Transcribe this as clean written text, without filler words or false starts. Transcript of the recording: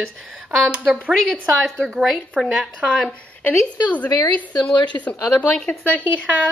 They're pretty good size. They're great for nap time. And these feel very similar to some other blankets that he has.